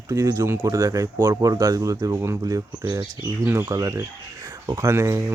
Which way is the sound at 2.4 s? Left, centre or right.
Right.